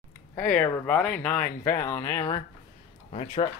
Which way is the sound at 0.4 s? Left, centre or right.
Centre.